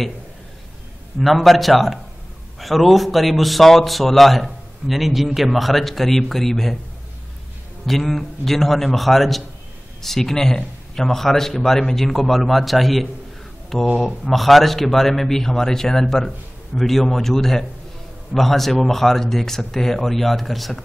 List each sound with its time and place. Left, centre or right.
1.2 s a man's voice: centre
7.8 s a man's voice: centre